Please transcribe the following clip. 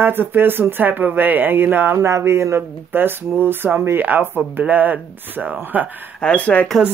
I have to feel some type of way, and you know, I'm not really in the best mood, so I'm really out for blood. So that's right, because.